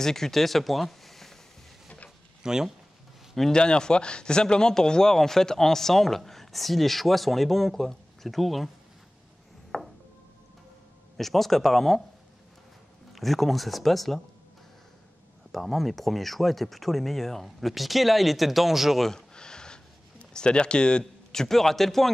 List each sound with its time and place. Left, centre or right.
0.0 s speech: centre
2.4 s speech: centre
3.5 s speech: centre
9.7 s chopping: centre
11.1 s speech: centre
13.1 s speech: centre
15.5 s speech: centre
19.0 s a sound: centre
21.0 s speech: centre